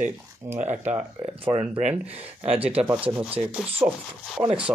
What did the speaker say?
একটা foreign brand, যেটা পাচ্ছেন হচ্ছে খুব সফট, অনেক সফট।